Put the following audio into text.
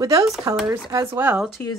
With those colors as well to use.